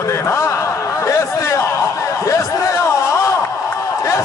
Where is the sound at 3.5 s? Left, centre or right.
Left.